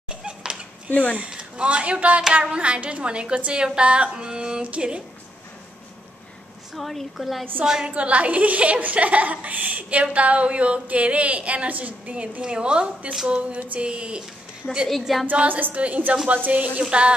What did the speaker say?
लु भन। एउटा कार्बोहाइड्रेट भनेको चाहिँ एउटा के अरे शरीरको लागि एउटा उयो के अरे एनर्जी दिने हो। त्यसको उयो चाहिँ जस्ट इक्जाम्पल। यसको इक्जाम्पल चाहिँ एउटा।